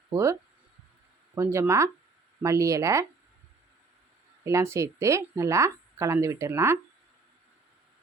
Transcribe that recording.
உப்பு, கொஞ்சமாக மல்லி இலை எல்லாம் சேர்த்து நல்லா கலந்து விட்டுடலாம்.